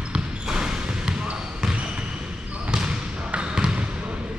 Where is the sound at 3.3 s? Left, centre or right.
Right.